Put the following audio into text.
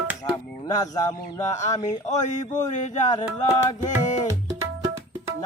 জামুনা জামুনা আমি ওই বুড়িটার লগে।